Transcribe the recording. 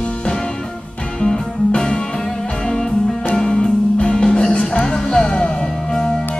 This kind of love.